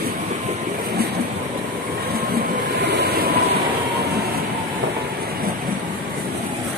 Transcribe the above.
(no speech)